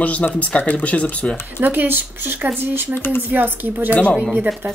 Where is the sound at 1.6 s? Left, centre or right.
Right.